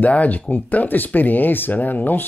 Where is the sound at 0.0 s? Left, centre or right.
Left.